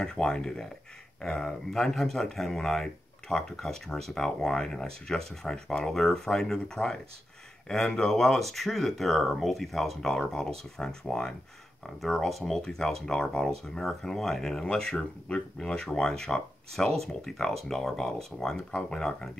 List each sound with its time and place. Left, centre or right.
0.0 s speech: centre